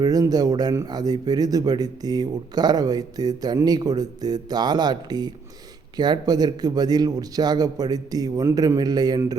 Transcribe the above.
விழுந்தவுடன் அதை பெரிதுபடுத்தி உட்கார வைத்து தண்ணி கொடுத்து தாலாட்டி கேட்பதற்கு பதில் உற்சாகப்படுத்தி ஒன்றுமில்லை என்று.